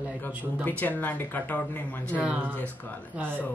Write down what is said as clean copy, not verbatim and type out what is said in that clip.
గోపీచంద్ లాంటి కట్అవుట్ ని మంచిగా యూజ్ చేసుకోవాలి. సో.